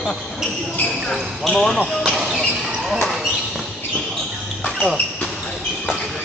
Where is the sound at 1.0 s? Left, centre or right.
Centre.